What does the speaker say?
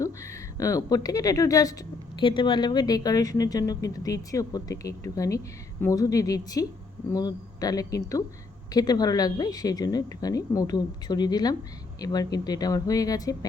উপর থেকে এটা একটু জাস্ট খেতে ভালো লাগবে, ডেকোরেশনের জন্য কিন্তু দিচ্ছি। ওপর থেকে একটুখানি মধু দিয়ে দিচ্ছি, মধু তাহলে কিন্তু খেতে ভালো লাগবে, সেই জন্য একটুখানি মধু ছড়িয়ে দিলাম। এবার কিন্তু এটা আমার হয়ে গেছে।